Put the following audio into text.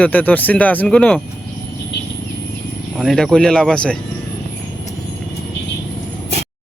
তোর চিন্তা আছেন কোনো? মানে এটা কইলে লাভ আছে।